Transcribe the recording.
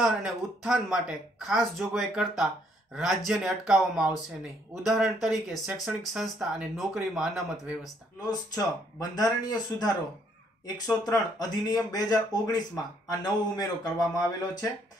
અને ઉત્થાન માટે ખાસ જોગવાઈ કરતા રાજ્યને અટકાવવામાં આવશે નહીં. ઉદાહરણ તરીકે શૈક્ષણિક સંસ્થા અને નોકરીમાં અનામત વ્યવસ્થા. ક્લોઝ 6, બંધારણીય સુધારો 103 અધિનિયમ 2019માં આ નવો ઉમેરો કરવામાં આવેલો છે.